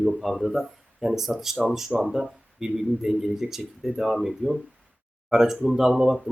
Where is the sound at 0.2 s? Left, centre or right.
Centre.